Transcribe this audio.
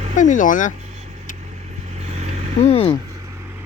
ไม่มีหนอนนะ